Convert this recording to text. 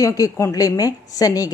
की कुंडली में शनि।